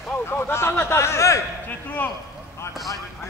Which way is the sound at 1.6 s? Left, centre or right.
Left.